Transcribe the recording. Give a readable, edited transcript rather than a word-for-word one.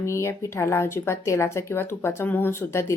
मी या पिठाला अजिबात तेलाचा किंवा तुपाचा मोहनसुद्धा दिला.